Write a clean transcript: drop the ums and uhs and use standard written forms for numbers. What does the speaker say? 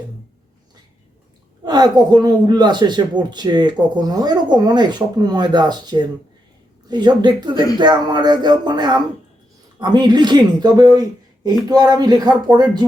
কখনো উল্লাস এসে পড়ছে, কখনো এরকম অনেক স্বপ্নময়দা আসছেন। এইসব দেখতে দেখতে আমার মানে আমি লিখিনি, তবে ওই এই তো আর আমি লেখার পরের জীবন।